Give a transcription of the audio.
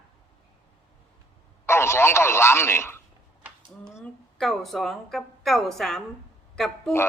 92 93 นี่ 92 กับ 93 กับปู่